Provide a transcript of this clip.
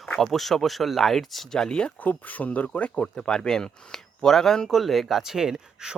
অবশ্য অবশ্য লাইটস জ্বালিয়ে খুব সুন্দর করে করতে পারবেন। পরাগায়ন করলে গাছের।